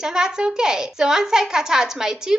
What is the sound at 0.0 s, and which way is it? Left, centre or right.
A woman's voice, centre.